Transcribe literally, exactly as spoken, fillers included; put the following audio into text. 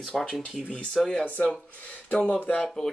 Watching T V. So yeah, so don't love that, but what